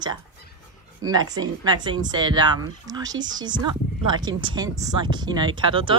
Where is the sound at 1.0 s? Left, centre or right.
Centre.